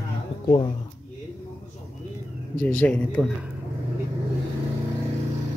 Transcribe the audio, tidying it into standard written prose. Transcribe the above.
Quaj ze ze ne tuaj na.